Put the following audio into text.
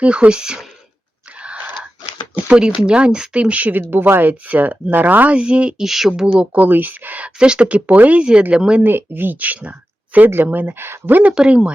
Якихось порівнянь з тим, що відбувається наразі і що було колись. Все ж таки поезія для мене вічна. Це для мене. Ви не переймайтеся.